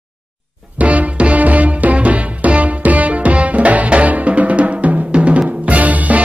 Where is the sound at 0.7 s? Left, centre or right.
Right.